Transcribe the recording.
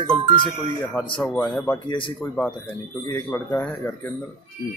गलती से कोई हादसा हुआ है, बाकी ऐसी कोई बात है नहीं, क्योंकि एक लड़का है घर के अंदर।